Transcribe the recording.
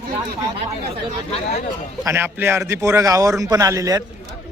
आणि आपली अर्धी पोरं गावावरून पण आलेली आहेत.